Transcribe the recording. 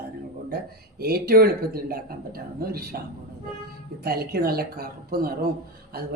സാധനങ്ങൾ കൊണ്ട് ഏറ്റവും എളുപ്പത്തിൽ ഉണ്ടാക്കാൻ പറ്റാവുന്ന ഒരു ഷാമ്പുവാണിത്. ഈ തലയ്ക്ക് നല്ല കറുപ്പ് നിറവും അതുപോലെ.